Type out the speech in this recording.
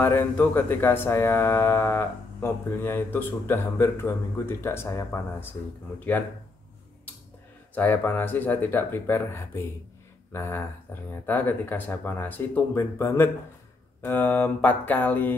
Kemarin tuh ketika saya mobilnya itu sudah hampir 2 minggu tidak saya panasi. Kemudian saya panasi, saya tidak prepare HP. Nah, ternyata ketika saya panasi tumben banget 4 kali.